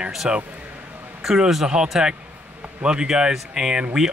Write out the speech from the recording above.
So kudos to Haltech. Love you guys, and we